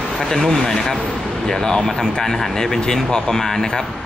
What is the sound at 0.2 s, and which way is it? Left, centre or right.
Speech, centre.